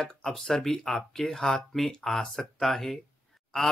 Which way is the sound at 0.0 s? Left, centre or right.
Left.